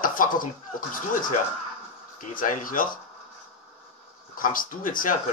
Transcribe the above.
The fuck, wo kommst du jetzt her? Geht's eigentlich noch? Wo kamst du jetzt her?